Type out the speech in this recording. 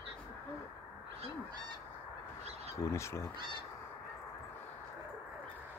Cornish flag.